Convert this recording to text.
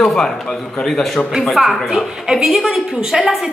Devo fare? Vado su Carlita Shop e Infatti, e vi dico di più, c'è la sezione.